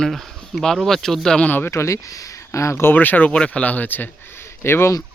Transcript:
12 বা 14 এমন হবে ট্রলি গোবরের সার উপরে ফেলা হয়েছে। এবং